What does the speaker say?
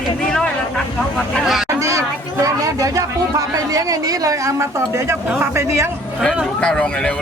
ดี เดี๋ยวย่าปูพาไปเลี้ยงไอ้นี้เลยเอามาตอบเดี๋ยวย่าปูพาไปเลี้ยง ดูข้าวรองเร็ว.